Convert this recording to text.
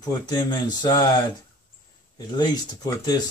Put them inside, at least to put this